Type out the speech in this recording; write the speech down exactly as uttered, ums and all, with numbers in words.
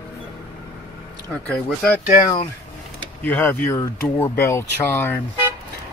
Okay, with that down, you have your doorbell chime.